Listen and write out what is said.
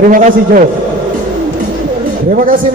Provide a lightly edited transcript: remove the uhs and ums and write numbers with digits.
Terima kasih, Jo. Terima kasih.